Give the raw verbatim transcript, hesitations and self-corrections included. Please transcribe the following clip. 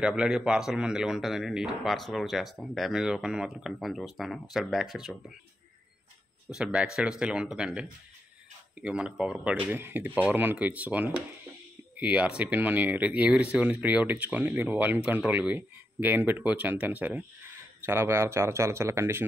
Rebel audio parcel మన ఇలా ఉంటుందండి. నీట్ పార్సల్ కూడా చేస్తాం, డ్యామేజ్ అవ్వకుండా మాత్రం కన్ఫర్మ్ చూస్తాను. ఒకసారి బ్యాక్ సైడ్ చూద్దాం. ఒకసారి బ్యాక్ సైడ్ వస్తే ఇలా ఉంటుందండి. ఇది మనకు పవర్ కార్డ్, ఇది ఇది పవర్ మనకు ఇచ్చుకొని ఈ ఆర్సీపీని మన ఏవి రిసీవర్ నుంచి ప్రీ అవుట్ ఇచ్చుకొని దీని వాల్యూమ్ కంట్రోల్ ఇవి గెయిన్ పెట్టుకోవచ్చు ఎంతైనా సరే. చాలా బాగా చాలా చాలా చాలా కండిషన్.